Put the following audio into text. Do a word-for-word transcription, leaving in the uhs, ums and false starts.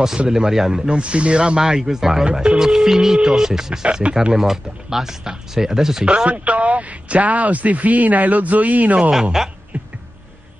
Fossa delle Marianne. Non finirà mai questa cosa. Mai, mai. Sono finito. Sì, sì, sì, sei carne morta. Basta. Sei, adesso sei Pronto? Ciao Stefina, è lo Zoino.